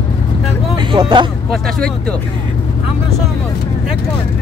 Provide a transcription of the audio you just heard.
কথা কথা সত্য। আমরা সহমত, একমত।